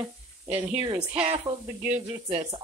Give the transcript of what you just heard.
And here is half of the gizzards that's